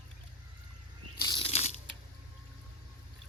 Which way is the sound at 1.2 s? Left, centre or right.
Centre.